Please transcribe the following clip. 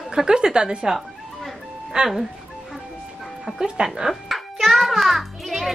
隠してたでしょ。うん。隠したの？今日も見て。